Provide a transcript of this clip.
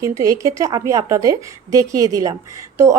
কিন্তু এক্ষেত্রে আমি আপনাদের দেখিয়ে দিলাম। তো।